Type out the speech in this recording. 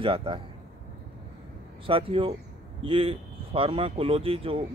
जाता है। साथियों, ये फार्माकोलॉजी जो